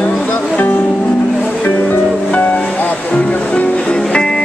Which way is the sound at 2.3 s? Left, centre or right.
Left.